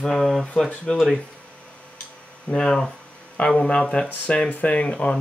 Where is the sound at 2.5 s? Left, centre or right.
Centre.